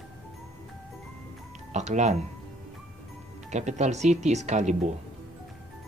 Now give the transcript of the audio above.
Aklan. Capital city is Kalibo.